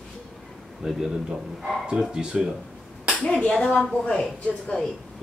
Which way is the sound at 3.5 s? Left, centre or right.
Centre.